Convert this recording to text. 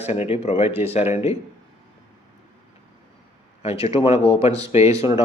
అనేటివి ప్రొవైడ్ చేశారండి. అండ్ చుట్టూ మనకు ఓపెన్ స్పేస్ ఉండడం.